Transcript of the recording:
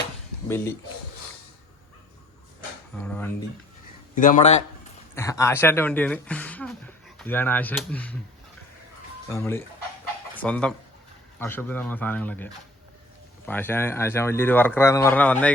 Belly. നമ്മുടെ വണ്ടി ഇത് നമ്മുടെ ആശാന്റെ വണ്ടിയാണ്. ഇതാണ് ആശാൻ. നമ്മൾ സ്വന്തം വർക്ക്ഷോപ്പിൽ നടന്ന സാധനങ്ങളൊക്കെ. അപ്പോൾ ആശാൻ വലിയൊരു വർക്കറാന്ന് പറഞ്ഞാൽ വന്നേ.